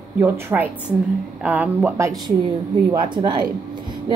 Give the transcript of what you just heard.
Your traits and what makes you who you are today.